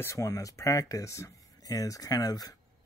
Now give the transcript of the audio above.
This one as practice is kind of